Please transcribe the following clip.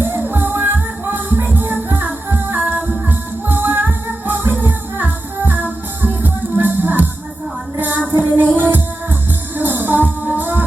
เมื่อวานผมไปเที่ยวท่าข้ามเมื่อวานผมไปเที่ยวท่าข้ามมีคนมาถามมาสอนรามใช่ไหมเนี่ย น้องปอ